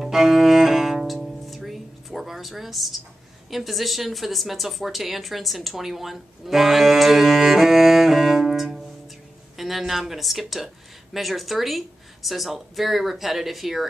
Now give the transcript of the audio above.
2, 3, 4 bars rest. In position for this mezzoforte entrance in 21. 1, 2, 2, 3. And then now I'm going to skip to measure 30. So it's all very repetitive here.